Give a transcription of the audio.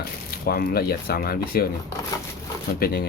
ความละเอียด 3 ล้านพิกเซลเนี่ย มันเป็นยังไง